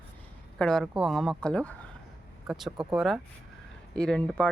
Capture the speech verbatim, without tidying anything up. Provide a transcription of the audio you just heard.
ఇక్కడ వరకు వంగ మొక్కలు, ఇంకా చుక్కకూర, ఈ రెండు పాటు.